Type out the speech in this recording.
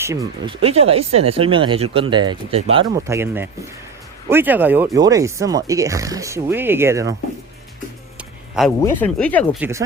의자가 있어야 내 설명을 해줄 건데 진짜 말을 못 하겠네. 의자가 요래 있으면 이게 왜 얘기해야 되노? 아, 왜 의자가 없으니까.